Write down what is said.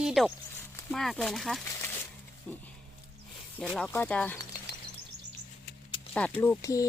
ที่ดก มากเลยนะคะ นี่ เดี๋ยวเราก็จะ ตัดลูกที่